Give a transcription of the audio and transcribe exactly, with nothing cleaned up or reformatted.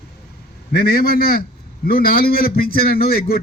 నేనేమన్నా, నువ్వు నాలుగు వేల పింఛన్ అన్నావు, ఎగ్గొట్టి.